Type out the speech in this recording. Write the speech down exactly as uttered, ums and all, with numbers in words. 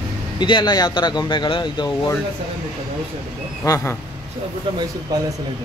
ಇದೆಲ್ಲ ಯಾವ ಥರ ಗೊಂಬೆಗಳು ಇದು? ಓಲ್ಡ್. ಸೆರಾಮಿಕ್ ಅದು ಔಷಧದ್ದು. ಹಾಂ ಹಾಂ. ಸೊ ಬಿಟ್ಟು ಮೈಸೂರು ಪ್ಯಾಲೇಸ್ ಎಲ್ಲ ಇದೆ.